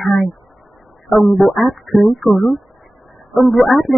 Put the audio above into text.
2. Ông Boaz cưới cô Ruth. Ông Boaz.